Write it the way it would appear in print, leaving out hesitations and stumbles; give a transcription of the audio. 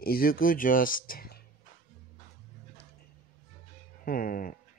Izuku just...